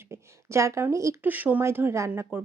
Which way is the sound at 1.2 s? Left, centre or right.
Right.